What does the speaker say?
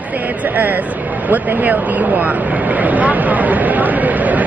Said to us, what the hell do you want?